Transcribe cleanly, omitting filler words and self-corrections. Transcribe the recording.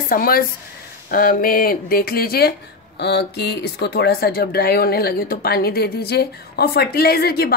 Summers में देख लीजिए कि इसको थोड़ा सा जब ड्राई होने लगे तो पानी दे दीजिए। और फर्टिलाइज़र की